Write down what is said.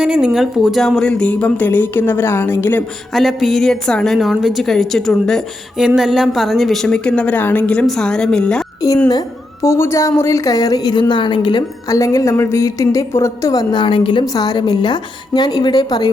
അങ്ങനെ നിങ്ങൾ പൂജാമുറിയിൽ ദീപം തെളിയിക്കുന്നവരാണെങ്കിലും അല്ല പീരിയഡ്സ് ആണ്, നോൺ വെജ് കഴിച്ചിട്ടുണ്ട് എന്നെല്ലാം പറഞ്ഞ് വിഷമിക്കുന്നവരാണെങ്കിലും സാരമില്ല. ഇന്ന് പൂജാമുറിയിൽ കയറി ഇരുന്നാണെങ്കിലും അല്ലെങ്കിൽ നമ്മൾ വീട്ടിന്റെ പുറത്ത് വന്നാണെങ്കിലും സാരമില്ല. ഞാൻ ഇവിടെ.